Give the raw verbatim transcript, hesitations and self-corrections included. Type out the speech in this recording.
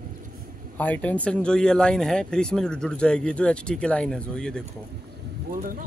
High tension जो ये line है फिर इसमें जुड़ जाएगी, जो एच टी की लाइन है जो ये देखो। बोल रहे ना।